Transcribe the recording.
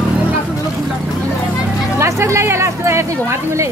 Last ले, last ऐसे घुमाती ले।